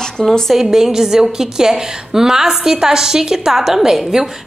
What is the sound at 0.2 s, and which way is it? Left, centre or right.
Speech, centre.